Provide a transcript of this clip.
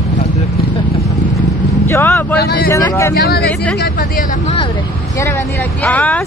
Yo voy diciendo que me inviten. Va a decir que hay para el Día de las Madres. ¿Quiere venir aquí? Ah,